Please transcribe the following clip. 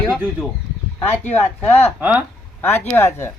બીજું જો. સાચી વાત છે. હા. સાચી વાત છે.